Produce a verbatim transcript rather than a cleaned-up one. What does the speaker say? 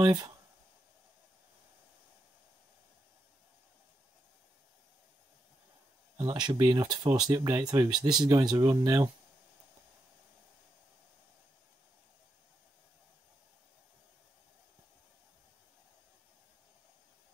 And that should be enough to force the update through. So this is going to run now.